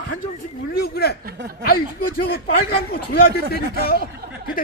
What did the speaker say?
한 점씩 물리고 그래. 아, 이거 저거 빨간 거 줘야 된다니까. 근데.